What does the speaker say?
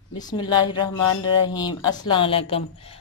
बिस्मिल्लाहिर्रहमानिर्रहीम। अस्सलाम वालेकुम।